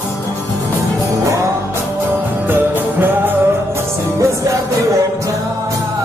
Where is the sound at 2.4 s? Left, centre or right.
Right.